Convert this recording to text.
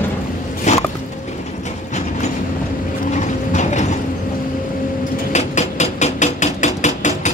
(no speech)